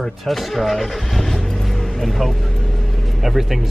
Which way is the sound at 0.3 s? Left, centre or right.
Centre.